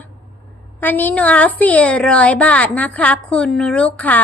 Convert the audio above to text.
อันนี้หนูเอา400 บาทนะคะ คุณลูกค้า